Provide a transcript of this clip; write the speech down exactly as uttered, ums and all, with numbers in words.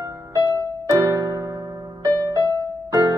(no speech)